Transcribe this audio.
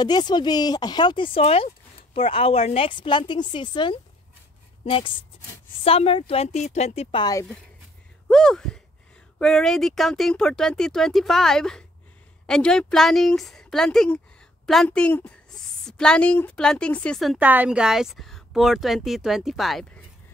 This will be a healthy soil for our next planting season, next summer 2025. Woo! We're already counting for 2025. Enjoy planting season time, guys, for 2025.